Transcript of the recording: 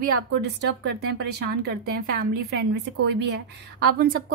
भी आपको डिस्टर्ब करते हैं, परेशान करते हैं, फैमिली फ्रेंड में से कोई भी है, आप उन सबको।